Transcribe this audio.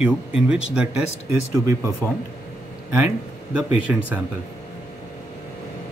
Tube in which the test is to be performed and the patient sample.